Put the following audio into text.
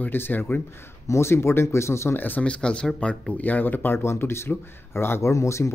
সৈতে share Karim most important questions on Assamese culture part 2। ইয়াৰ আগতে part 1টো দিছিলোঁ আৰু আগৰ মষ্ট।